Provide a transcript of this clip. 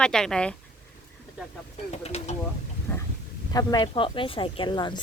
มาจากไหน มาจากกับชื่อมาดูวัว ทำไมเพาะไม่ใส่แกลลอน